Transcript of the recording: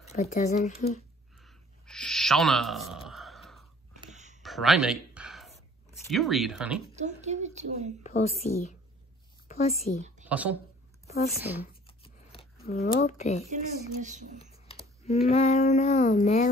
But doesn't he? Shauna. Primeape. You read, honey. Don't give it to him. Pussy. Pussy. Puzzle? Puzzle. Vulpix. I don't know.